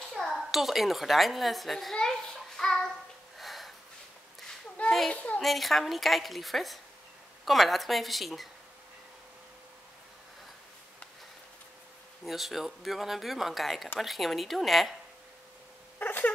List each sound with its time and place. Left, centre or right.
0.1 s a child's voice: centre
3.3 s a sound: centre
4.8 s children playing: left
5.1 s a child's voice: left
5.4 s speech: centre
12.3 s speech: centre
16.0 s cat: left